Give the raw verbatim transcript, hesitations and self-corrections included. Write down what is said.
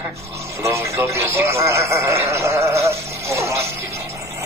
Dobro, dobio si komad.